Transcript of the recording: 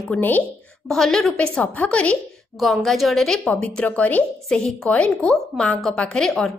ନେଇ ଭଲ ରୂପେ ସଫା କରି ଗଙ୍ଗା ଜଳରେ ପବିତ୍ର କରି ସେହି କଏନ୍କୁ ମାଙ୍କ ପାଖରେ।